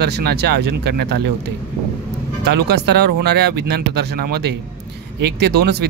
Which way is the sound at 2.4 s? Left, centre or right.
Right.